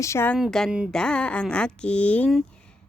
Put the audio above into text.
Siyang ganda ang aking.